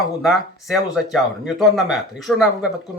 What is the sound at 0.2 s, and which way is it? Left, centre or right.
Speech, centre.